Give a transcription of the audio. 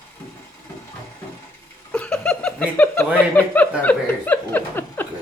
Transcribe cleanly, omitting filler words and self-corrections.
Vittu, ei mitään Facebookia.